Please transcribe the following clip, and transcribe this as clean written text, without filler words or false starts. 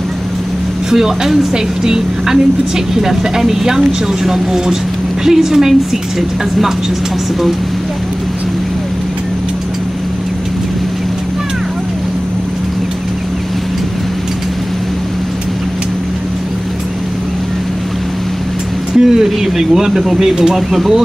For your own safety, and in particular for any young children on board, please remain seated as much as possible. Good evening, wonderful people. Welcome aboard.